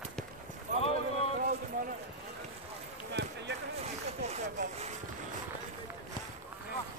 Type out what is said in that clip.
Grote mannen.